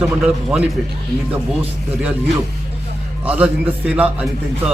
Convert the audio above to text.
मंडळ भवानीपेठ यांनी The Boss the Real Hero Azad Hind Sena आणि त्यांचं.